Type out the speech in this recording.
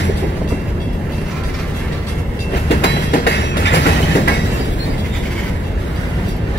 (no speech)